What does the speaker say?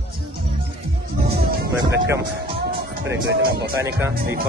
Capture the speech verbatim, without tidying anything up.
Noi plecăm spre grădina botanică. E.